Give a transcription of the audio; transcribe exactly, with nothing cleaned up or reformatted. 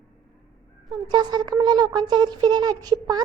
तुमच्यासारखं मला लोकांच्या घरी फिरायला अजिबात.